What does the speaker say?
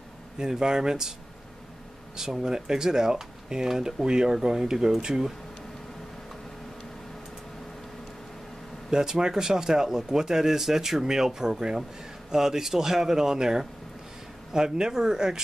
In environments. So I'm going to exit out, and we are going to go to, that's Microsoft Outlook. What that is, that's your mail program. They still have it on there. I've never actually